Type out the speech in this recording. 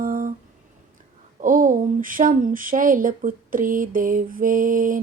ॐ शं शैलपुत्री देव्यै।